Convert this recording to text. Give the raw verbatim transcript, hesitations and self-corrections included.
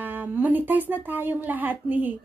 Monetize na tayong lahat ni.